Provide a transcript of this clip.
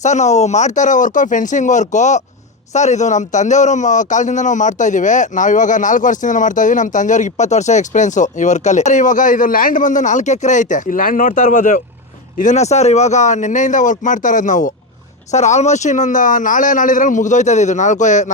Sir, ನಾವು ಮಾಡ್ತಾ ಇರೋ work fencing work sir. ಇದು ನಮ್ಮ ತಂದೆಯವರು ಕಾಲದಿಂದ ನಾವು ಮಾಡ್ತಾ ಇದೀವಿ. ನಾವು ಇವಾಗ 4 ವರ್ಷದಿಂದ ಮಾಡ್ತಾ ಇದೀವಿ. ನಮ್ಮ ತಂದೆಯವ್ರಿಗೆ 20 ವರ್ಷ ಎಕ್ಸ್ಪೀರಿಯನ್ಸು ಈ ವರ್ಕಲ್ಲಿ. ಸರ್, ಇವಾಗ ಇದು ಲ್ಯಾಂಡ್ ಬಂದು 4 ಎಕರೆ ಐತೆ. ಈ ಲ್ಯಾಂಡ್ ನೋಡ್ತಾ ಇರ್ಬೋದು ಇದನ್ನ ಸರ್. ಇವಾಗ ನಿನ್ನೆಯಿಂದ ವರ್ಕ್ ಮಾಡ್ತಾ ಇರೋದು ನಾವು ಸರ್. ಆಲ್ಮೋಸ್ಟ್ ಇನ್ನೊಂದು ನಾಳೆ ನಾಳಿದ್ರಲ್ಲಿ ಮುಗ್ದೋಯ್ತದೆ ಇದು. ನಾಲ್ಕು.